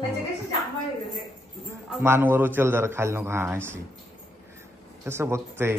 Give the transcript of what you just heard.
मान वर उचल जरा, खाली नको. हा, अशी कसं बघतोय.